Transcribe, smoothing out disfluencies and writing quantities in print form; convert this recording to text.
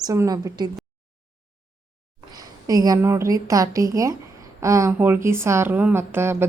ಸುಮ್ಮನೆ ಬಿಟ್ಟಿದ್ದೆ. ಈಗ ನೋಡಿರಿ, ತಾಟಿಗೆ ಹೋಳ್ಗೆ ಸಾರು ಮತ್ತು.